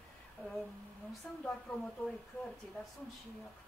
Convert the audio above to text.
Nu sunt doar promotorii cărții, dar sunt și